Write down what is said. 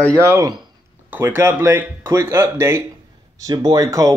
Yo, quick update. It's your boy Cole.